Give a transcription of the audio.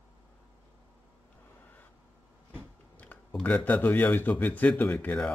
Ho grattato via questo pezzetto perché era